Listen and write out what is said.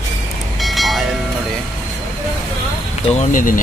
Oil ನೋಡಿ ತೊಗೊಂಡಿದ್ದೀನಿ.